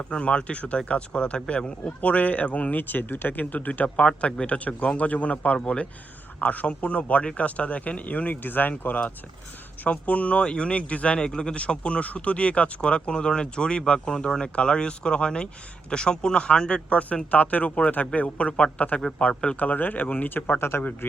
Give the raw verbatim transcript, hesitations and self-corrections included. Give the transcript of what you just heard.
আপনার মাল্টি সুতায় কাজ করা থাকবে এবং উপরে এবং নিচে দুইটা কিন্তু দুইটা পার্ট থাকবে। এটা হচ্ছে গঙ্গা যমুনা পার বলে। আর সম্পূর্ণ বডির কাজটা দেখেন, ইউনিক ডিজাইন করা আছে, সম্পূর্ণ ইউনিক ডিজাইন। এগুলো কিন্তু সম্পূর্ণ সুতো দিয়ে কাজ করা, কোনো ধরনের জড়ি বা কোনো ধরনের কালার ইউজ করা হয় নাই। এটা সম্পূর্ণ হান্ড্রেড পার্সেন্ট তাঁতের উপরে থাকবে। উপরের পার্টটা থাকবে পার্পেল কালারের এবং নিচের পার্টটা থাকবে গ্রিন।